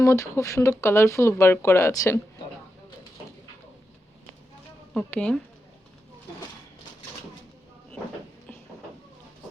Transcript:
মধ্যে খুব সুন্দর কালারফুল ওয়ার্ক করা আছে। ওকে।